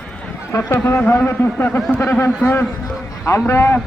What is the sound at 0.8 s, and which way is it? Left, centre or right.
A man's voice, left.